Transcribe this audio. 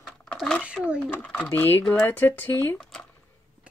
Большую. Big letter T.